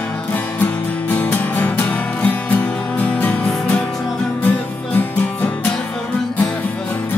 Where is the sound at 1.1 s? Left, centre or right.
Left.